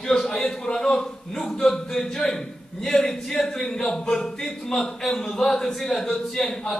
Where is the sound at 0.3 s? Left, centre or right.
Centre.